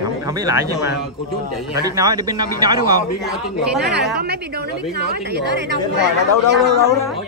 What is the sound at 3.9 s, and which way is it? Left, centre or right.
Speech, right.